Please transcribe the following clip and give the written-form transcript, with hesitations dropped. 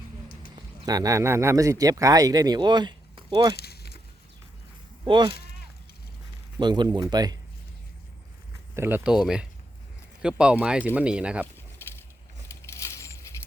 นั่นนั่นนั่นนั่นมันสิเจ็บขาอีกได้นี่ โอ้ย โอ้ย โอ้ย เบิ่งเพิ่นหมุนไป แต่ละโตไหม คือเป้าหมายสิมันหนีนะครับ